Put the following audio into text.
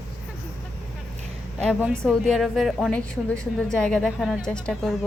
এবং সৌদি আরবের অনেক সুন্দর সুন্দর জায়গা দেখানোর চেষ্টা করব।